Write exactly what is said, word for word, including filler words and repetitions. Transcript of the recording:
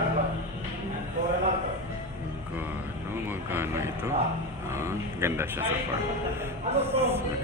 Magkano, magkano ito? Ah, ganda siya so far.